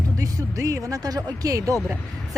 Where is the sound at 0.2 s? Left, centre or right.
Right.